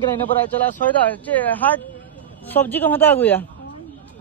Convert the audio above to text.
ᱤᱱᱟᱹ ᱯᱚᱨᱮ ᱪᱟᱞᱟᱜ ᱥᱚᱭᱫᱟ ᱪᱮᱫ ᱦᱟᱴ ᱥᱚᱵᱽᱡᱤ ᱠᱚᱢ ᱦᱟᱛᱟᱣ ᱟᱹᱜᱩᱭᱟ?